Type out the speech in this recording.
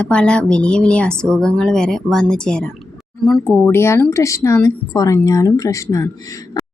പല വലിയ വലിയ അസുഖങ്ങൾ വരെ വന്നു ചേരാം. ഹോർമോൺ കൂടിയാലും പ്രശ്നമാണ്, കുറഞ്ഞാലും പ്രശ്നമാണ്.